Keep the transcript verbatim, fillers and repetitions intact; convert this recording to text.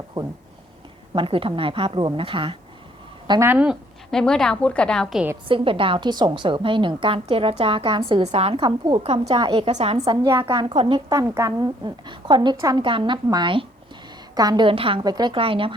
คุณ มันคือทำนายภาพรวมนะคะ ดังนั้นในเมื่อดาวพุธกับดาวเกต ซึ่งเป็นดาวที่ส่งเสริมให้หนึ่งการเจรจาการสื่อสารคำพูดคำจาเอกสารสัญญาการ connection การ connection การนัดหมาย การเดินทางไปใกล้ๆเนี่ย